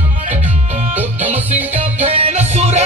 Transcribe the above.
उधम सिंह का फैन।